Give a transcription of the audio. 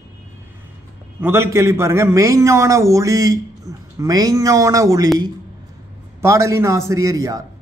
முதல் கேள்வி பாருங்க. மெய்ஞான ஒளி, மெய்ஞான ஒளி பாடலின் ஆசிரியர் யார்?